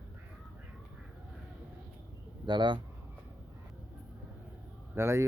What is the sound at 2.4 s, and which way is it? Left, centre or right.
Speech, right.